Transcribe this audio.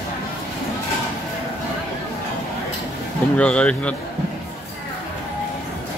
Umgerechnet.